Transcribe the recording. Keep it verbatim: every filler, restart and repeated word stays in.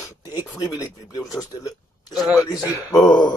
Det er ikke frivilligt, vi blev så stille. Jeg skal bare lige sige det. Oh.